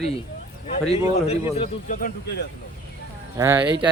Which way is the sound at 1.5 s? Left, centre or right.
Left.